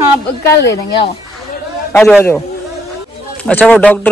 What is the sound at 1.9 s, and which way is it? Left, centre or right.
Speech, centre.